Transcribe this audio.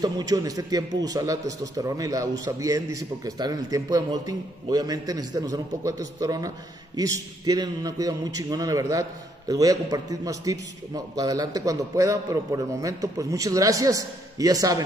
Mucho en este tiempo usar la testosterona y la usa bien, dice, porque están en el tiempo de molting, obviamente necesitan usar un poco de testosterona y tienen una cuida muy chingona, la verdad. Les voy a compartir más tips adelante cuando pueda, pero por el momento, pues muchas gracias y ya saben.